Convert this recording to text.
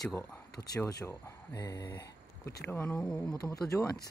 越後栃尾城、こちらはもともと上安。